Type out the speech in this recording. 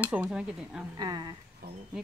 สูงใช่ไหมกิตติอ่ะ ของ นี่